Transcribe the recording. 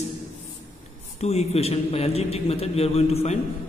Two equation by algebraic method we are going to find.